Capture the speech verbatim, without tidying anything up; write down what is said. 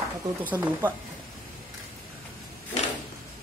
Natutok sa lupa.